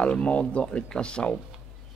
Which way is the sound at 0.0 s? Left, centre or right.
Left.